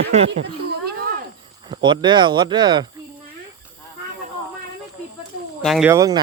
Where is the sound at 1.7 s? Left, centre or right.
Centre.